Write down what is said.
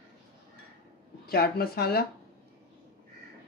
Chaat masala.